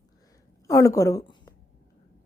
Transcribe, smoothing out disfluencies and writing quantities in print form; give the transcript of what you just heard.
அவளுக்கு ஒரு